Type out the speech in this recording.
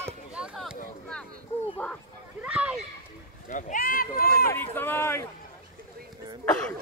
Kuba! Graj! Brawo. Felix, dawaj!